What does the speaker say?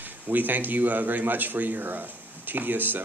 We thank you very much for your tedious